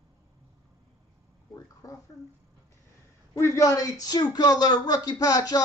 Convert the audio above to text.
Corey Crawford. We've got a two-color rookie patch.